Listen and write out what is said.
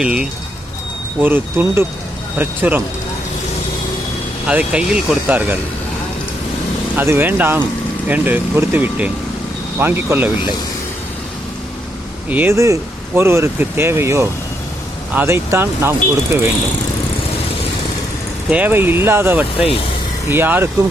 ஒரு துண்டு பிரச்சுரம் அதை கையில் கொடுத்தார்கள். அது வேண்டாம் என்று கொடுத்துவிட்டேன், வாங்கிக் கொள்ளவில்லை. எது ஒருவருக்கு தேவையோ அதைத்தான் நாம் கொடுக்க வேண்டும். தேவையில்லாதவற்றை யாருக்கும்.